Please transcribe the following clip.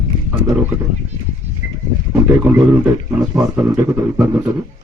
అందరూ ఒకటే ఉంటాయి, కొన్ని రోజులు ఉంటాయి, మన స్వార్థాలు ఉంటాయి, కొంత ఇబ్బంది ఉంటుంది.